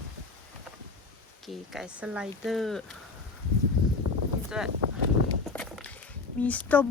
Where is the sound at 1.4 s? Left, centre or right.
Centre.